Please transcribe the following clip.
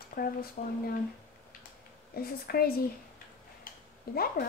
Gravel's falling down. This is crazy. Is that gravel?